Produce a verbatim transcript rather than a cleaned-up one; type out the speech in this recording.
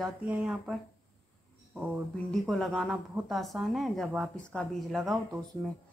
जाती है यहाँ पर। और भिंडी को लगाना बहुत आसान है। जब आप इसका बीज लगाओ तो उसमें।